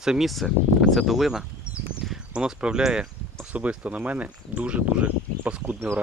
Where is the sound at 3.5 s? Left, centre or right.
Right.